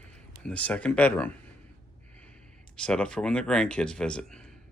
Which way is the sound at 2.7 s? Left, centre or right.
Centre.